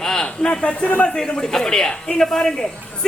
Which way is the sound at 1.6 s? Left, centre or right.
Centre.